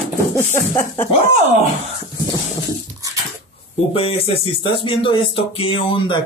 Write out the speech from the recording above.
¡Oh! UPS, si estás viendo esto, ¿qué onda?